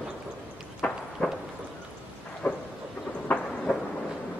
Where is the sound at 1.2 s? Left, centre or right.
Centre.